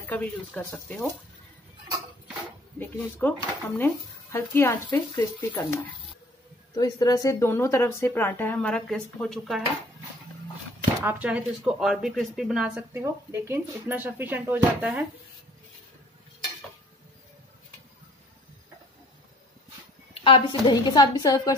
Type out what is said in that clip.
का भी यूज़ कर सकते हो, लेकिन इसको हमने हल्की आंच पे क्रिस्पी करना है। तो इस तरह से दोनों तरफ से पराठा हमारा क्रिस्प हो चुका है। आप चाहे तो इसको और भी क्रिस्पी बना सकते हो, लेकिन इतना सफिशिएंट हो जाता है। आप इसे दही के साथ भी सर्व कर